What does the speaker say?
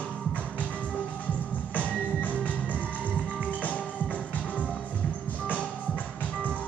(no speech)